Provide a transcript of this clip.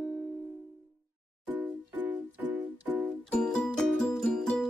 (no speech)